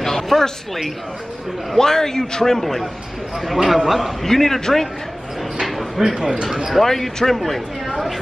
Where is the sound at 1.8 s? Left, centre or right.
Centre.